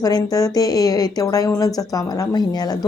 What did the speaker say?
पर्यंत ते तेवढा येऊनच जातो आम्हाला महिन्याला.